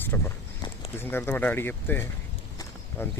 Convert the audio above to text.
First of all చూసిన తర్వాత మా డాడీ చెప్తే అంత.